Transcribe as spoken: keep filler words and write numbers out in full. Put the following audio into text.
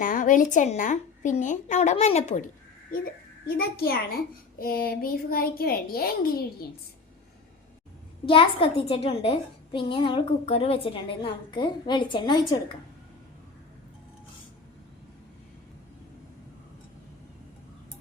വെളിച്ചെണ്ണ, പിന്നെ നമ്മുടെ മഞ്ഞപ്പൊടി. ഇത് ഇതൊക്കെയാണ് ബീഫ് കറിക്ക് വേണ്ടിയ ഇൻഗ്രീഡിയൻസ്. ഗ്യാസ് കത്തിച്ചിട്ടുണ്ട്. പിന്നെ നമ്മൾ കുക്കർ വെച്ചിട്ടുണ്ട്. നമുക്ക് വെളിച്ചെണ്ണ ഒഴിച്ചു കൊടുക്കാം.